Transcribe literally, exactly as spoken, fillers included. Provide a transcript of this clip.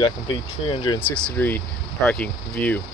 That complete three hundred and sixty degree parking view.